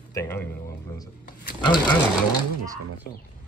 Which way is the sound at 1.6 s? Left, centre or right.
Centre.